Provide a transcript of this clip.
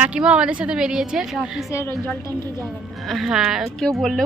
কাকিমা আমাদের সাথে বেরিয়েছে। অফিসের ওই জল ট্যাঙ্কির জায়গাটা। হ্যাঁ, কেউ বললেও।